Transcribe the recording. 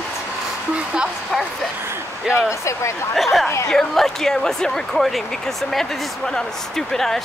That was perfect. Yeah. You're lucky I wasn't recording because Samantha just went on a stupid ass.